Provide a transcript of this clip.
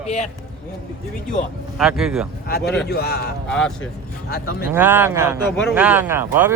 પેટ હું બીજો. આ કીધું. આ ત્રીજો, આ. આ છે. આ તમે. ના ના. તો ભરવું. ના ના, ભરી.